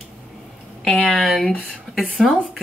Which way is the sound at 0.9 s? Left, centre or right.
Centre.